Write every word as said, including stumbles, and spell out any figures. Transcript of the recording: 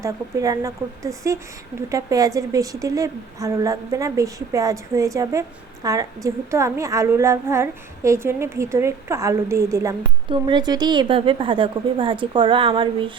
বাঁধাকপি রান্না করতেছি। দুটা পেঁয়াজের বেশি দিলে ভালো লাগবে না, বেশি পেঁয়াজ হয়ে যাবে। আর যেহেতু আমি আলু লাভার, এই জন্যে ভিতরে একটু আলু দিয়ে দিলাম। তোমরা যদি এভাবে বাঁধাকপি ভাজি করো, আমার।